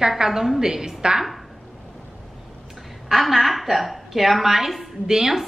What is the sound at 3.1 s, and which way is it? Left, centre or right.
A woman's voice, centre.